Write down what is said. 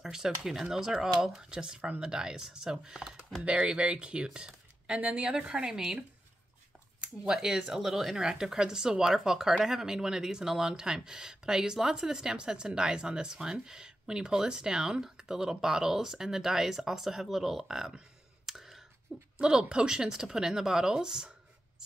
Are so cute. And those are all just from the dies. So very, very cute. And then the other card I made, what is a little interactive card. This is a waterfall card. I haven't made one of these in a long time, but I used lots of the stamp sets and dies on this one. When you pull this down, look at the little bottles, and the dies also have little potions to put in the bottles.